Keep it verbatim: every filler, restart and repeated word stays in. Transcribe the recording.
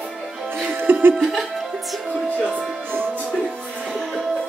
(no speech)